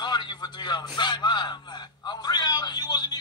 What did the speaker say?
Talk to you for 3 hours. Stop lying. 3 hours you wasn't even.